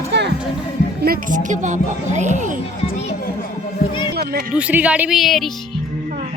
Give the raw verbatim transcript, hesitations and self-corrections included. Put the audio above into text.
मैं किसके पापा भाई। दूसरी गाड़ी भी ये रही।